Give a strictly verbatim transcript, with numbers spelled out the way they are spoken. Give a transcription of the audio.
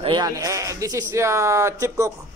Ayan, eh, this is uh, Chief Cook.